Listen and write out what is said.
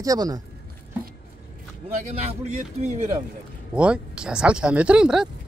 Aka buni. Bunaqa naqd pulga 7000 beramiz aka. Voy, kasal kamaytiring, брат.